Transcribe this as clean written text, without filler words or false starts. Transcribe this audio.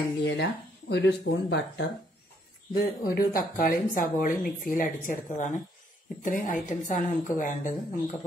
മല്ലിയില, ഒരു spoon butter, ഇത് ഒരു തക്കാളിയും സബോളയും മിക്സിയിൽ അടിച്ചെടുത്തതാണ്. ഇത്രയും ഐറ്റംസാണ് നമുക്ക് വേണ്ടത്. നമുക്കപ്പോൾ.